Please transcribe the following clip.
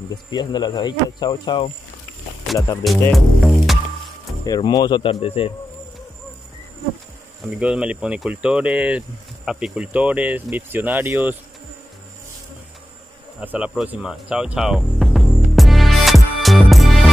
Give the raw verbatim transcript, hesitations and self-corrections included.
Despídanse de las abejitas, chao chao. El atardecer, hermoso atardecer. Amigos meliponicultores, apicultores, visionarios. Hasta la próxima. Chao, chao.